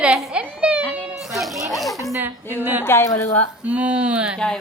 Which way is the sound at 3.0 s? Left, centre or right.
Left.